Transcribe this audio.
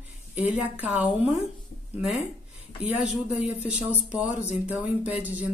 Ele acalma, né? E ajuda aí a fechar os poros, então impede de